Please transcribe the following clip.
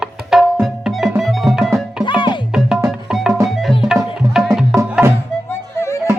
ஏய்.